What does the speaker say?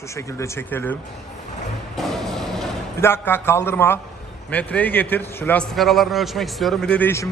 Şu şekilde çekelim. Bir dakika, kaldırma. Metreyi getir. Şu lastik aralarını ölçmek istiyorum. Bir de değişim.